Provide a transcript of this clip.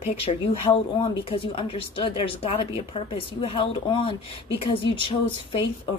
Picture. You held on because you understood there's got to be a purpose. You held on because you chose faith over